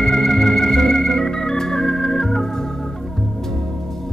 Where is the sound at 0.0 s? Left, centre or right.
Centre.